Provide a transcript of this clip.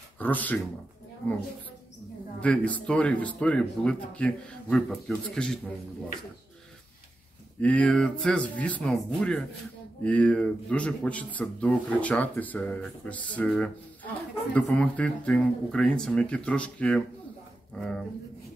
Грошима. Ну, де в історії були такі випадки? От скажіть мені, будь ласка. І це, звісно, обурює, і дуже хочеться докричатися, якось допомогти тим українцям, які трошки.